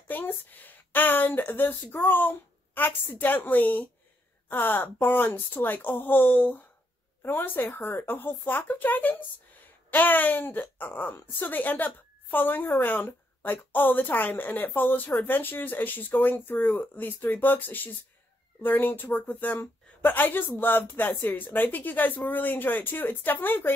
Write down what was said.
Things. And this girl accidentally bonds to like a whole, I don't want to say herd, a whole flock of dragons. And so they end up following her around like all the time, and it follows her adventures as she's going through these three books, as she's learning to work with them. But I just loved that series, and I think you guys will really enjoy it too. It's definitely a great